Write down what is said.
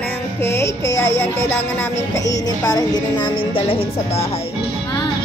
Ng cake, kaya yan kailangan namin kainin para hindi na namin dalahin sa bahay.